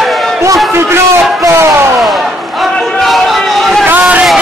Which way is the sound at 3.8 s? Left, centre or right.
Right.